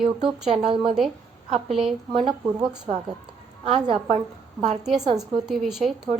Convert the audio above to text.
YouTube चॅनलमध्ये आपले मनपूर्वक स्वागत. आज आपण भारतीय संस्कृतीविषयी थोडी.